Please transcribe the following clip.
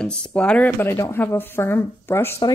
And splatter it, but I don't have a firm brush that I